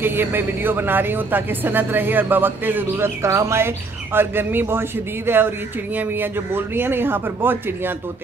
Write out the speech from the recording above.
कि ये मैं वीडियो बना रही हूँ ताकि सनद रहे और बवक्त ज़रूरत काम आए। और गर्मी बहुत शदीद है और ये चिड़ियाँ विड़ियाँ जो बोल रही हैं ना, यहाँ पर बहुत चिड़ियाँ तोते।